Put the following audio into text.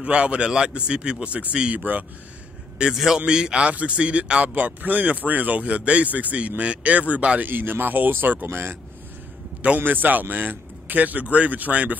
Driver that like to see people succeed, bro. It's helped me. I've succeeded. I've brought plenty of friends over here. They succeed, man. Everybody eating in my whole circle, man. Don't miss out, man. Catch the gravy train before.